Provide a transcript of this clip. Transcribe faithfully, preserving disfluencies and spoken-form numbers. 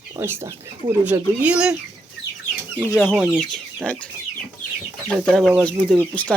Ось так. Кури вже доїли і вже гонять. Так? Вже треба вас буде випускати.